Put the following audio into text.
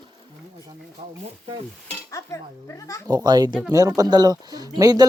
Okay, meron pang dalawa. May dalawa.